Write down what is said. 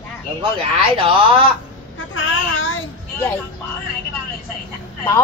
Đừng có gãi đó. Tha tha thôi. Gì? Bỏ hai cái bao lì xì sẵn. Bỏ.